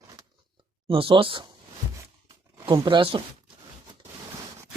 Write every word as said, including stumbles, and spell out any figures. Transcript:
Насос, компресор.